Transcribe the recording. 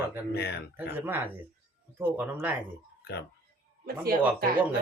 กัน แม่น ถ้าเกิดมาสิโทรเอาน้ำลายสิ ครับ มันเสีย มันบ่ออกตัววง โอกาส